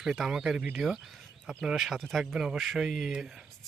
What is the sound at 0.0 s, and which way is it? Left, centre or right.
Speech, centre.